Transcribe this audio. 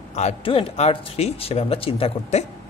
R2 and R3 হিসেবে আমরা চিন্তা করতে।